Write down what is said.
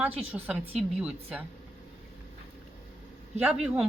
Значить, що самці б'ються. Я бігом.